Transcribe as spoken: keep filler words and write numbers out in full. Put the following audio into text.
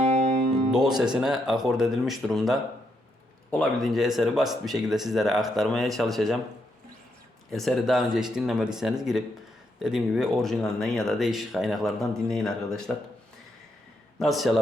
Do sesine akord edilmiş durumda. Olabildiğince eseri basit bir şekilde sizlere aktarmaya çalışacağım. Eseri daha önce hiç dinlemediyseniz girip dediğim gibi orijinalinden ya da değişik kaynaklardan dinleyin arkadaşlar. Nasıl çalabilirim?